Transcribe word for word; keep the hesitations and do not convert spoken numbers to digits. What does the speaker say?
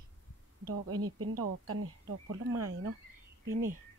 ดอกไอ้นี่เป็นดอกกันนี่ดอกผลไม้เนาะปีนี้